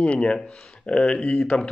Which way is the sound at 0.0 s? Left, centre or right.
Left.